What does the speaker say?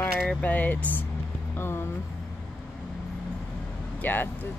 But yeah,